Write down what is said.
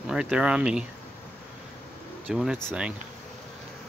Right there on me, doing its thing.